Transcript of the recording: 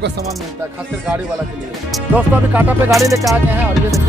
का सामान मिलता है, खासकर गाड़ी वाला के लिए। दोस्तों अभी कांटा पे गाड़ी लेके आ गए हैं और ये देखिए।